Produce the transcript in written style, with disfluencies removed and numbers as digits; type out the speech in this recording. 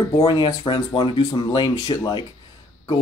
Your boring ass friends want to do some lame shit like go